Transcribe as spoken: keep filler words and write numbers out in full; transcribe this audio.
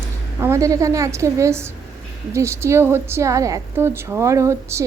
আমাদের এখানে আজকে বেশ বৃষ্টিও হচ্ছে আর এত ঝড় হচ্ছে।